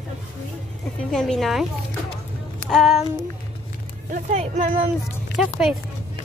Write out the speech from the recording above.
This is going to be nice. It looks like my mum's chest paste.